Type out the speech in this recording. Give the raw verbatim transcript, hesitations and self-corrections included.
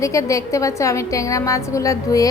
এদিকে দেখতে পাচ্ছ আমি ট্যাংরা মাছগুলো ধুয়ে।